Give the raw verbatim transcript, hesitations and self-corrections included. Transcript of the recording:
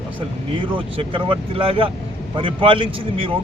అసలు నీరో చక్రవర్తిలాగా పరిపాలించింది మీరు.